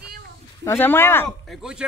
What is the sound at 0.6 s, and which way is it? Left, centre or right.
Speech, centre.